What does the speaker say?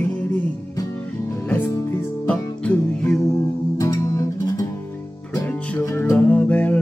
Meeting, rest is up to you. Pledge your love and